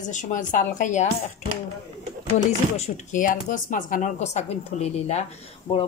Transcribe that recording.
যে সময় জাল খাইয়া একটু গলি যিবো শুটকি, আর গছ মাঝখানোর গোসাগুন তুলি লিলা, বড়।